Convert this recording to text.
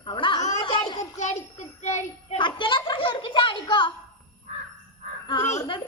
അവിടെ. ചാടിക്കോ, ചാടിക്കോ, ചാടിക്കോ. പറ്റണത്ര കേർക്ക് ചാടിക്കോ. ആ, അവിടുന്ന്.